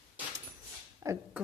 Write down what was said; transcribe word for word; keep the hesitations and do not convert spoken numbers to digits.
A